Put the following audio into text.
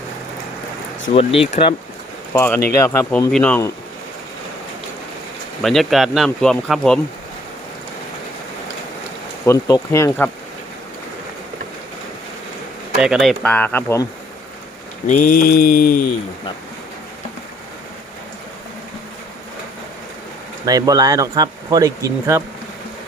สวัสดีครับ พ้อกันอีกแล้วครับผมพี่น้อง บรรยากาศน้ำท่วมครับผม ฝนตกแฮงครับ แต่ก็ได้ปลาครับผม นี่ครับ ได้บ่หลายดอกครับ พอได้กินครับ